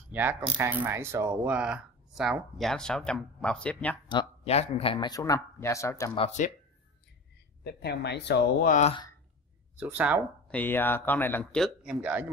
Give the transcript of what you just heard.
Giá con thang máy số 6 giá 600 bao ship nhé. Giá con thang máy số 5 giá 600 bao ship. Tiếp theo máy số 6 thì con này lần trước em gửi cho.